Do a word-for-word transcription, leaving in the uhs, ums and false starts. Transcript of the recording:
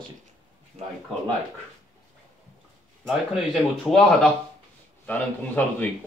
Like, like. Like는 이제 뭐 좋아하다 라는 동사로도 있고.